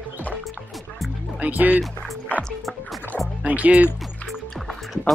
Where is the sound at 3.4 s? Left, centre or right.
Right.